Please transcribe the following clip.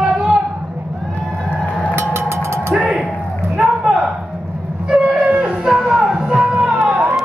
Everyone. Team number 377.